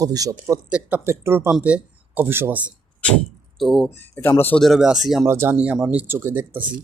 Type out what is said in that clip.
Coffee shop, প্রত্যেকটা petrol পাম্পে coffee shop আছে। তো এটা আমরা সৌদি আরবে আছি, আমরা জানি, আমরা নিজ চোখে দেখতাছি।